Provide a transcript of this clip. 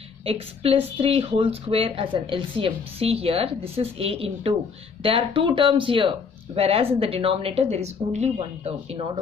X plus 3 whole square as an LCM. See here, this is a into. There are two terms here, whereas in the denominator there is only one term. In order